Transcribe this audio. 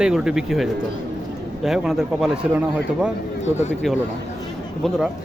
এই গরুটি বিক্রি হয়ে যেত। যাই হোক, ওনাদের কপালে ছিল না, হয়তো বা গরুটা বিক্রি হলো না। বন্ধুরা।